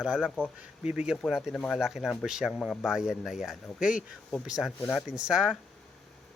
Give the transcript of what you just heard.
Ko, bibigyan po natin ng mga lucky numbers yung mga bayan na yan. Okay? Umpisahan po natin sa